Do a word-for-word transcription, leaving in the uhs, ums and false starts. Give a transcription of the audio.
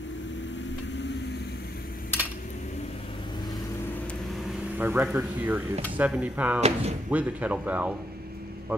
My record here is seventy pounds with a kettlebell.